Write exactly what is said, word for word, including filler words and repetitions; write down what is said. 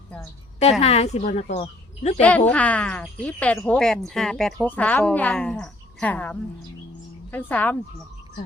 จ้ะ แปดห้าสิบนกหรือแปดหก ห้าตีแปดหก แปดห้าแปดหก สามอย่างค่ะ ค่ะ สามทั้งสาม